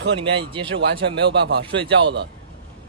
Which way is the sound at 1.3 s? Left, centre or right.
Right.